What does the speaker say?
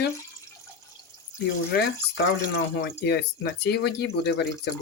І вже ставлю на огонь. І ось на цій воді буде варитися.